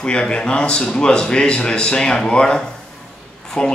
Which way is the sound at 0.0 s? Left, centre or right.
Centre.